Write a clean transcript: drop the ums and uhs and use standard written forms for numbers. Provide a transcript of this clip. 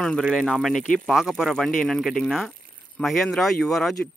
நண்பர்களே, நாம் இன்றைக்கி பார்க்க போகிற வண்டி என்னென்னு கேட்டிங்கன்னா மகேந்திரா யுவராஜ்.